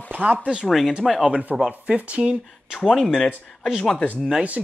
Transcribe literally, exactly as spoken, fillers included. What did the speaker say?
Pop this ring into my oven for about fifteen, twenty minutes. I just want this nice and